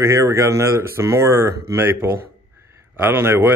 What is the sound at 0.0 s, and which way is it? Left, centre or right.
Speech, centre.